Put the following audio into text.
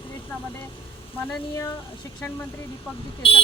अधिवेशनामध्ये माननीय शिक्षण मंत्री दीपकजी केसरकर.